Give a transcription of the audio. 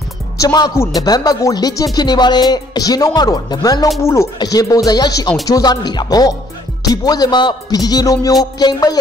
ကျမအခုနဘန်းဘက်ကိုလေ့ကျင့်ဖြစ်နေပါတယ်။အရင်တော့ကတော့နဘန်းလုံးဘူးလို့အရင်ပုံစံရရှိအောင်ကြိုးစားနေတာပေါ့။ဒီပွဲစဉ်မှာ BJJ လိုမျိုးပြိုင်ဘက်ရဲ့